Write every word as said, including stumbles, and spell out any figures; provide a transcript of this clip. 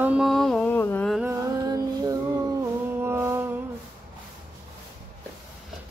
More than you want.